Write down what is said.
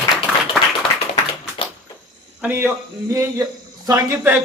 आणि मी सांगितलंय.